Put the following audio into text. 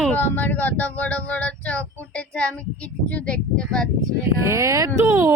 আমার কত বড় বড় চোখ উঠেছে, আমি কিচ্ছু দেখতে পাচ্ছি না। হ্যাঁ তো।